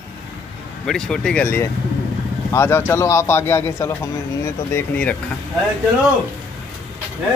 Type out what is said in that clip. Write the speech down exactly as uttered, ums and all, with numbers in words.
बड़ी छोटी गली है। आ जाओ, चलो आप आगे आगे चलो, हमने तो देख नहीं रखा। चलो।